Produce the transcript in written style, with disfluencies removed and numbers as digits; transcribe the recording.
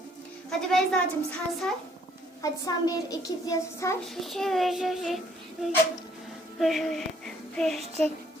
Hadi Beyza'cığım sen say. Hadi sen 1, 2 diye say.